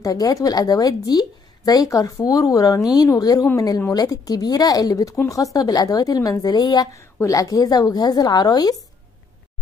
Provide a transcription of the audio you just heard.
المنتجات والأدوات دي زي كارفور ورنين وغيرهم من المولات الكبيرة اللي بتكون خاصة بالأدوات المنزلية والأجهزة وجهاز العرايس.